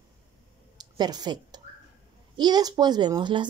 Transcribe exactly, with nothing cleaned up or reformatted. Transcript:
Perfecto. Y después vemos las